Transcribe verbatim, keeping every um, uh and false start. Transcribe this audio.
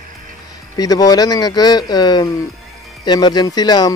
അപ്പോൾ ഇതുപോലെ നിങ്ങൾക്ക് എമർജൻസി ലാമ്പ്.